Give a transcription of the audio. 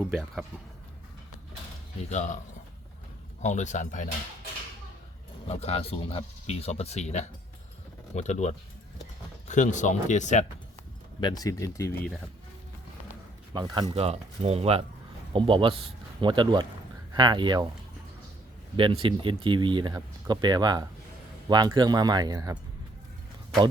รูปแบบครับ นี่ก็ ห้องโดยสารภายใน หลังคาสูงครับ ปี 2004 นะ หัวจรวด เครื่อง 2JZ เบนซิน NGV นะครับ บางท่านก็งงว่า ผมบอกว่าหัวจรวด 5L เบนซิน NGV นะครับ ก็แปลว่าวางเครื่องมาใหม่นะครับ ของ